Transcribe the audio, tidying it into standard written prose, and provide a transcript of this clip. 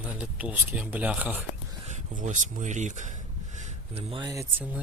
На литовських бляхах, восьмий рік. Немає ціни.